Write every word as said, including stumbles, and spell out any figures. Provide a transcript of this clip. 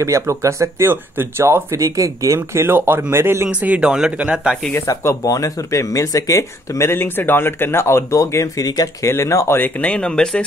भी आप लोग कर सकते हो। तो जाओ फ्री के गेम खेलो और मेरे लिंक से ही डाउनलोड करना ताकि गाइस आपको बोनस रुपये मिल सके। तो मेरे लिंक से डाउनलोड करना और दो गेम फ्री का खेल लेना और एक नए नंबर से।